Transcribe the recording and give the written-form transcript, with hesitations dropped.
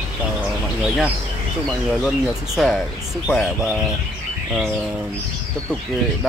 Chào mọi người nhá. Chúc mọi người luôn nhiều sức khỏe và tiếp tục.